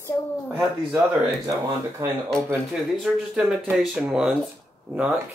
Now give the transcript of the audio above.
I had these other eggs I wanted to kind of open too. These are just imitation ones, not